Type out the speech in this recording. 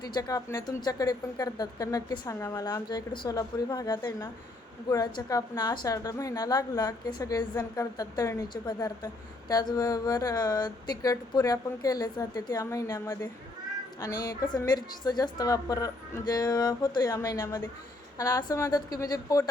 तिच्या कापण्या तुमच्याकडे पण करतात का नक्की सांगा मला. आमच्या इकडे सोलापुरी भागात आहे ना, गुळाच्या कापण्या आषाढ महिना लागला की सगळेजण करतात तळणीचे पदार्थ. त्याचबरोबर तिखट पुऱ्या पण केल्या जातात या महिन्यामध्ये. आणि कसं मिरचीचा जास्त वापर म्हणजे होतो या महिन्यामध्ये. आणि असं म्हणतात की म्हणजे पोट.